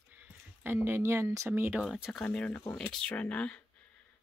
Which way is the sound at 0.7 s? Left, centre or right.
Right.